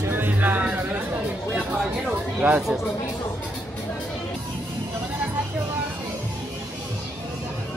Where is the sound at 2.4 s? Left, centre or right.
Centre.